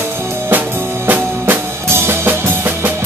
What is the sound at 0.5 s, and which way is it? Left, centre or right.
Music, right.